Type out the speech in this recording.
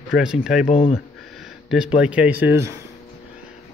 Dressing table, display cases.